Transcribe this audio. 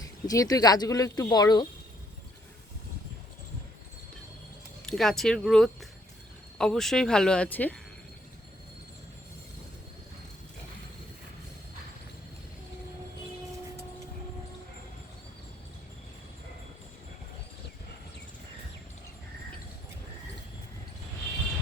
যেহেতু গাছগুলো একটু বড়, গাছের গ্রোথ অবশ্যই ভালো আছে।